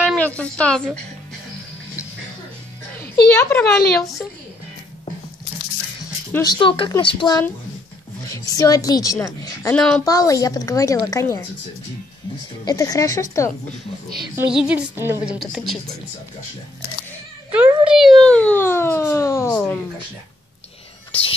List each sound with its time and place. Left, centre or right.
0.0 s a sound: centre
0.4 s a woman's voice: centre
3.3 s a woman's voice: centre
6.3 s a woman's voice: centre
10.0 s a woman's voice: centre
12.6 s a woman's voice: centre
14.3 s a woman's voice: centre
17.5 s a sound: centre
21.1 s a sound: left